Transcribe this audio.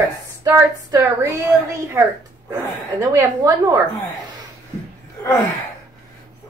It starts to really hurt. And then we have one more.